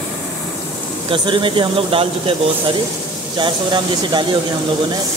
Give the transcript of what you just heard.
कसूरी मेथी हम लोग डाल चुके हैं बहुत सारी, 400 ग्राम जैसी डाली होगी हम लोगों ने।